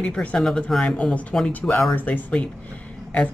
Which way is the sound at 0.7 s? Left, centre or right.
Centre.